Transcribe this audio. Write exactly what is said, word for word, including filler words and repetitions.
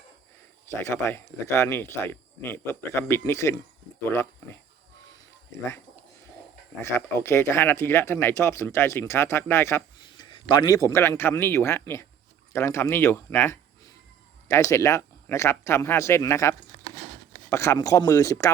ใส่เข้าไปแล้วก็นี่ใส่นี่ปุ๊บแล้วก็บิดนี่ขึ้นตัวล็อกนี่ เห็นไหม นะครับโอเคจะห้านาทีแล้วท่านไหนชอบสนใจสินค้าทักได้ครับ ตอนนี้ผมกำลังทำนี่อยู่ฮะเนี่ยกำลังทำนี่อยู่นะ ใกล้เสร็จแล้วนะครับทำห้าเส้นนะครับ ประคำข้อมือสิบเก้า